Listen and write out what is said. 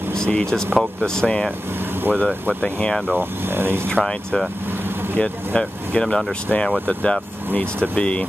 See, he just poked the sand with the handle, and he's trying to get him to understand what the depth needs to be.